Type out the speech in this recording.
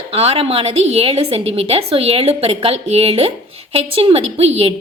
ஆரமானது 7 centimetre. So 7 பெருக்கல் 7, ஹெச்சின் மதிப்பு 8.